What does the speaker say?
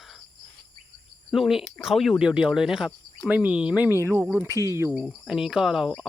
ลูกนี้เขาอยู่เดี่ยวๆเลยนะครับ ไม่มีลูกรุ่นพี่อยู่ อันนี้ก็เรา